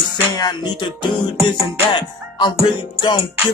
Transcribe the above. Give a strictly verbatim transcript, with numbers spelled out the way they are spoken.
Saying I need to do this and that. I really don't give.